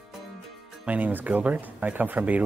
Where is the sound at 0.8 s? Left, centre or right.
Right.